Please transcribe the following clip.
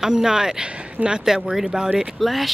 I'm not that worried about it. Last